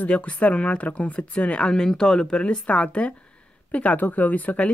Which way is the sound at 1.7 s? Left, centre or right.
Centre.